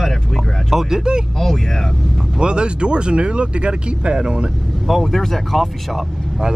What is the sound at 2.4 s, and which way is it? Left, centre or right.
Speech, right.